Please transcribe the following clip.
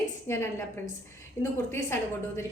ഞാൻ അനില പ്രിൻസ്. ഇന്ന് കുർത്തീസാണ് കൊണ്ടുവന്നിരിക്കുന്നത്.